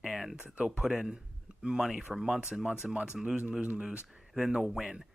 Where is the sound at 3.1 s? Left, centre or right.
Right.